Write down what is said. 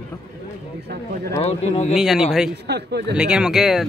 नहीं जानी भाई, लेकिन मोके।